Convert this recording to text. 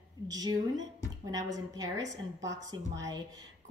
June when I was in Paris unboxing my